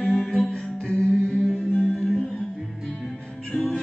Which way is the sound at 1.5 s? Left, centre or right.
Left.